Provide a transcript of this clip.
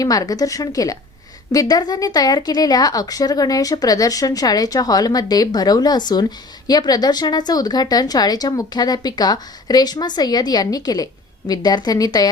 मार्गदर्शन केलं. विद्यार्थ्यांनी तयार केलेल्या अक्षर गणेश प्रदर्शन शाळेच्या हॉलमध्ये भरवलं असून या प्रदर्शनाचं उद्घाटन शाळेच्या मुख्याध्यापिका रेश्मा सय्यद यांनी केले. विद्यार्थ्यांनी तयार